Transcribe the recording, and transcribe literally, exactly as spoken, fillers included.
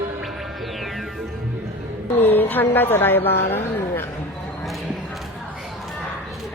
นี้ท่านได้จะใดมาแล้วเนี่ย